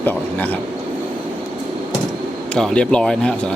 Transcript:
หน่อยนะครับ ก็เรียบร้อยนะฮะสำหรับ